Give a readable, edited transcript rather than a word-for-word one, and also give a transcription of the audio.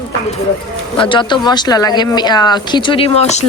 যত মশলা লাগে, খিচুড়ি মশলা।